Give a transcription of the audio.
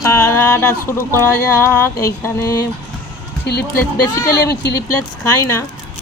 খাওয়া দাওয়াটা শুরু করা যাক। এইখানে chilli flakes, basically আমি চিলি ফ্লেক্স খাই না।